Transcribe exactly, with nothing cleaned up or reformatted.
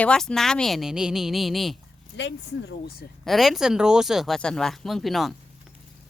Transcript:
Was Name นี่นี่นี่นี่นี่ Lenzenrose. Lenzenrose ว่าสันวะมึงพี่น้อง